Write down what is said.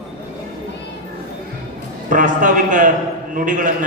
ಪ್ರಾಸ್ತಾವಿಕ ನುಡಿಗಳನ್ನು.